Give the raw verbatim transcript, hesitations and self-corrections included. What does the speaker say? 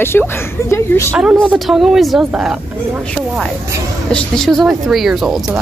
My shoe? Yeah, your shoe. I don't know, the tongue always does that. I'm not sure why. These shoes are like three years old, so that.